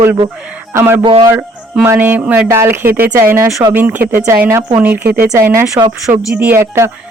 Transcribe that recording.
বলবো, আমার বর মানে ডাল খেতে চায় না, সয়াবিন খেতে চায় না, পনির খেতে চায় না, সব সবজি দিয়ে একটা।